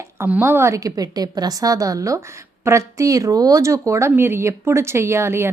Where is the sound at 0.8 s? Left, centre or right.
Right.